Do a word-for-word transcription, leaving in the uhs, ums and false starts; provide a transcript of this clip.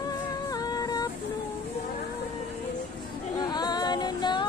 Paano na?